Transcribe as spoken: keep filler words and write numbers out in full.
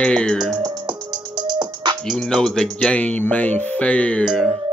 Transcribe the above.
Air. You know the game ain't fair.